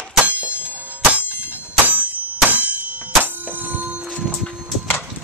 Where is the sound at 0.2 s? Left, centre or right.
Right.